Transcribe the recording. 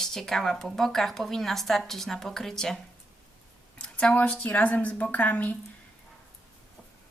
Ściekała po bokach, powinna starczyć na pokrycie całości razem z bokami.